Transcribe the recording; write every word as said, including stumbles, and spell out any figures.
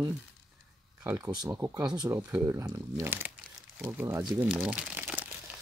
칼코스마 코카서스라고 표현을 하는군요. 뭐 그건 아직은 뭐.